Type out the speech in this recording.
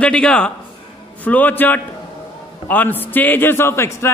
మొదటిగా flow chart on stages of extraction.